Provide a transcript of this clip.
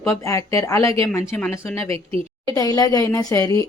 Actor, అలాగే మంచి మనసున్న వ్యక్తి. ఏ డైలాగ్ అయినా సరే.